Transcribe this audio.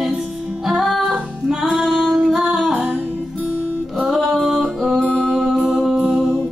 Of my life. Oh, oh.